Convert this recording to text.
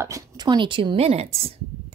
22 minutes.